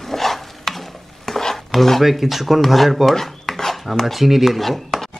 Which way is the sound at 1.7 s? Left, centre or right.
Centre.